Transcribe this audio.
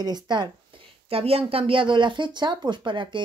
Star, que habían cambiado la fecha pues para que